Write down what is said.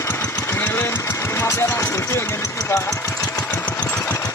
Ngelin rumah anak bojo ngene iki, Pak.